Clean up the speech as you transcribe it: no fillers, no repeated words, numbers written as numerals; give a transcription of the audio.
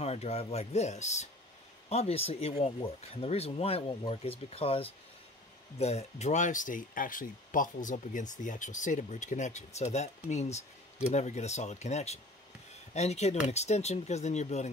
Hard drive like this, obviously it won't work. And the reason why it won't work is because the drive state actually buffles up against the actual SATA bridge connection. So that means you'll never get a solid connection. And you can't do an extension because then you're building